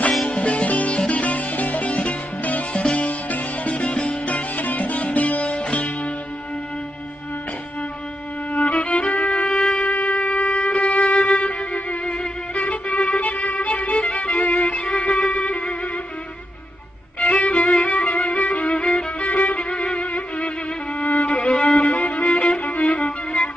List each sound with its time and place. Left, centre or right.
0.3 s music: left
2.7 s music: left
3.1 s music: left
8.5 s music: left
12.5 s violin: left
17.2 s violin: left
19.3 s violin: left
21.0 s music: left
23.0 s violin: left